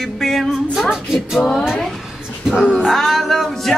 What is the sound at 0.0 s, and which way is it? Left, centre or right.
Music, centre.